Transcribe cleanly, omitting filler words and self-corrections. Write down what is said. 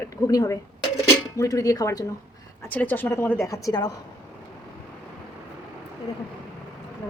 ঘুগনি হবে মুড়ি টুড়ি দিয়ে খাওয়ার জন্য। আর ছেলের চশমাটা তোমাদের দেখাচ্ছি, দাঁড়াও। এই দেখো।